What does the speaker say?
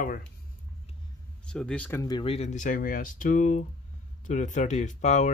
So this can be written the same way as 2 to the 30th power.